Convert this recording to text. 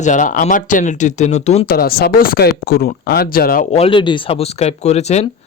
যারা আমার চ্যানেলটিতে নতুন তারা সাবস্ক্রাইব করুন, আর যারা অলরেডি সাবস্ক্রাইব করেছেন।